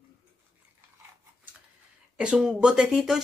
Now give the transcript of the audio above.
Es un botecito.